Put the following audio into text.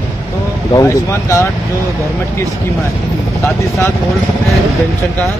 तो आयुष्मान कार्ड जो गवर्नमेंट की स्कीम है, साथ ही साथ ओल्ड पेंशन का।